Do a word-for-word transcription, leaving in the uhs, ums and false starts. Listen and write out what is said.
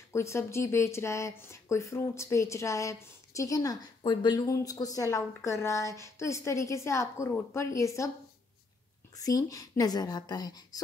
कोई सब्जी बेच रहा है, कोई फ्रूट्स बेच रहा है, ठीक है ना, कोई बलून्स को सेल आउट कर रहा है। तो इस तरीके से आपको रोड पर ये सब सीन नज़र आता है। सो।